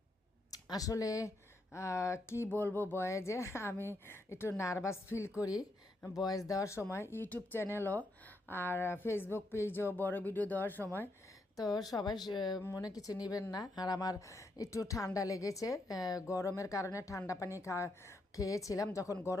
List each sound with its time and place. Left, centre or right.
0.5 s a woman's voice: left
2.5 s speech: left
5.4 s speech: left
6.5 s a woman's voice: left
6.9 s speech: left
11.5 s speech: left
12.7 s a woman's voice: left